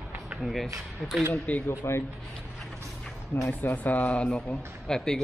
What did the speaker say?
Ayan guys, ito yung Tiggo 5 na isa sa ano ko. Tiggo.